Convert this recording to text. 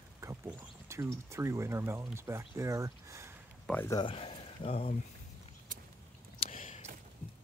A couple, two, three winter melons back there by the